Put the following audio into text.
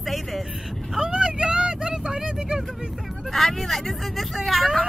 Say this. Oh my God, that is, I didn't think it was gonna be safe. I mean, like, this is how.